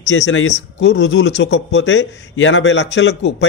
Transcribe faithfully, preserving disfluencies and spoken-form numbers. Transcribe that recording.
చేసిన ఇసుకకు రుజువులు చూపకపోతే ఎనభై లక్షలకు పై.